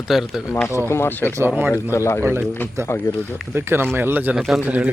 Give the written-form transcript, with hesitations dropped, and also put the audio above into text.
ಇರ್ತೇವೆ. ನಮ್ಮ ಸುಕುಮಾರ್ ಕೆಲಸ ಅವ್ರು ಮಾಡಿದ್ನಲ್ಲ, ಒಳ್ಳೆ ಅಂತ. ಆಗಿರುವುದು. ಅದಕ್ಕೆ ನಮ್ಮ ಎಲ್ಲ ಜನಪ್ರತಿನಿಧಿಗಳು.